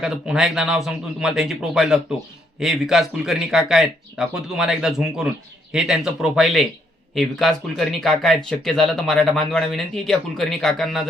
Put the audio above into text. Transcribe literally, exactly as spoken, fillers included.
पुन्हा एकदा नाव सांगतो, तुम्हाला त्यांची प्रोफाईल दाखवतो. हे विकास कुलकर्णी काका आहेत, दाखवतो तुम्हाला एकदा झूम करून. हे त्यांचं प्रोफाईल आहे. हे विकास कुलकर्णी काका आहेत. शक्य झालं तर मराठा बांधवांना विनंती आहे की या कुलकर्णी काकांना.